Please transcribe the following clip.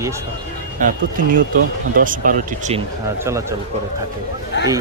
প্রতিনিয়ত 10-12টি ট্রেন চলাচল করে থাকে। এই।